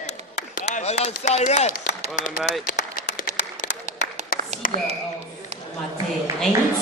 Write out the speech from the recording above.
Well done, Cyrus. Well done, mate. Sieger auf Matte 1.